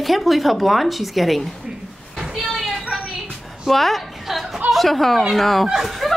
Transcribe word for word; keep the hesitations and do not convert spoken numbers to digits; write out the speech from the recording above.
I can't believe how blonde she's getting. Stealing it from me. What? Oh, oh no.